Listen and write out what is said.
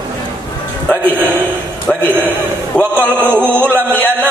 Lagi, lagi. Wa qalbuhu lam yanam.